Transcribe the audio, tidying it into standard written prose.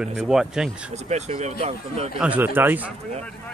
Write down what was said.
In my white jeans. It's the best thing we've ever done. I've never been Those were the days.